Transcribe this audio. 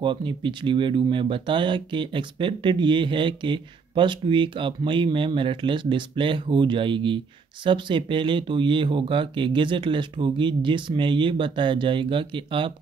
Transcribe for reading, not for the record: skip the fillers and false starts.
अपनी पिछली वीडियो में बताया कि एक्सपेक्टेड ये है कि first week of May में merit list display हो जाएगी। सबसे पहले तो ये होगा कि गैजेट लिस्ट होगी, जिसमें ये बताया जाएगा कि आप।